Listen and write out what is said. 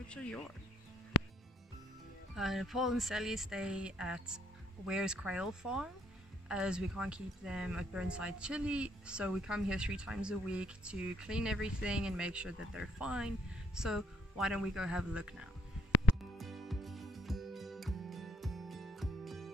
Are yours. Paul and Sally stay at Ware's Quail Farm, as we can't keep them at Burnside Chili, so we come here 3 times a week to clean everything and make sure that they're fine. So why don't we go have a look now?